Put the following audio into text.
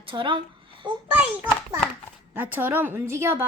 오빠 이것 봐. 나처럼 움직여봐.